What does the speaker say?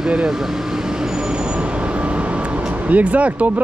De reză. Exact, o.